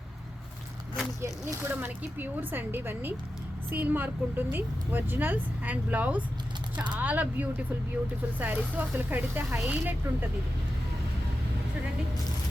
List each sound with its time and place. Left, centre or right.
1.2 s speech: right
1.7 s speech: right